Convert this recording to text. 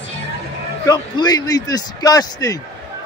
Completely disgusting.